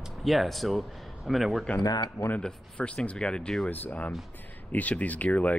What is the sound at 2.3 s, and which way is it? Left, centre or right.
Speech, centre.